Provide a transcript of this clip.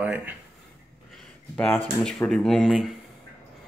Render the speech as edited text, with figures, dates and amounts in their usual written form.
Right. The bathroom is pretty roomy.